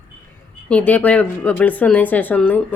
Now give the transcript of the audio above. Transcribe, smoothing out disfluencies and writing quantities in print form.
ഇതേപോലെ ബബിൾസ് വന്നതിന് ശേഷം ഒന്ന്